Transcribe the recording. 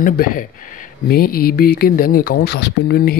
බැහැ. මේ eBay එකෙන් දැන් ඇකවුන්ට් සස්පෙන්ඩ් වෙන්න.